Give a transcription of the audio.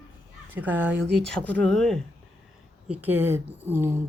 제가 여기 자구를 이렇게.